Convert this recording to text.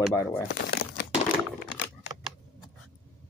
By the way.